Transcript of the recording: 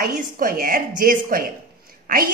I square J square. I.